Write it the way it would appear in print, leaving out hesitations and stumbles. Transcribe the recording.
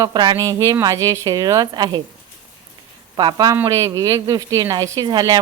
प्राणी हे माझे शरीरच आहेत. पापामुळे विवेकदृष्टी नाहीशी झाल्या.